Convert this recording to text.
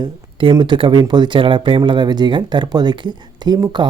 தேமுதிகவின் பொதுச் செயலாளர் பிரேமலதா விஜயகாந்த் தற்போதைக்கு திமுக.